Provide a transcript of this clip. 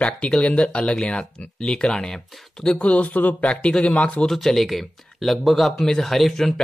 Practical के अंदर अलग लेकर आने हैं। तो देखो दोस्तों, जो प्रैक्टिकल के मार्क्स वो तो चले गए, लगभग आप में से हर एक स्टूडेंट।